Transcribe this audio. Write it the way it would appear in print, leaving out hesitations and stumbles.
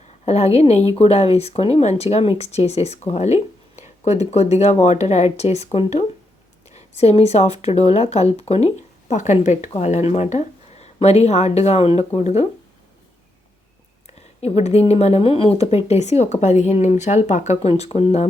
అలాగే నెయ్యి కూడా వేసుకొని మంచిగా మిక్స్ చేసేసుకోవాలి. కొద్ది కొద్దిగా వాటర్ యాడ్ చేసుకుంటూ సెమీ సాఫ్ట్ డోలా కలుపుకొని పక్కన పెట్టుకోవాలన్నమాట. మరీ హార్డ్గా ఉండకూడదు. ఇప్పుడు దీన్ని మనము మూత పెట్టేసి ఒక 15 నిమిషాలు పక్కకు ఉంచుకుందాం.